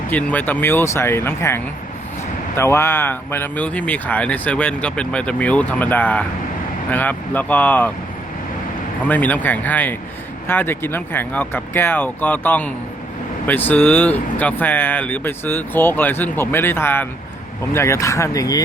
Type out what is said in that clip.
กินไวตามิลใส่น้ำแข็ง แต่ว่าไวตามิลที่มีขายในเซเว่นก็เป็นไวตามิลธรรมดา นะครับ แล้วก็ เขาไม่มีน้ำแข็งให้ ถ้าจะกินน้ำแข็งเอากับแก้วก็ต้อง ไปซื้อกาแฟหรือไปซื้อโค้กอะไร ซึ่งผมไม่ได้ทาน ผมอยากจะทานอย่างนี้